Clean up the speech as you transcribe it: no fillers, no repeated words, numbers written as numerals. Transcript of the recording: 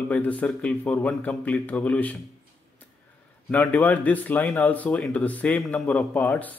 By the circle for one complete revolution. Now divide this line also into the same number of parts.